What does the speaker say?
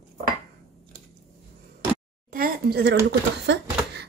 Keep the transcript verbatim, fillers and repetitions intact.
مش قادرة أقول لكم تحفة.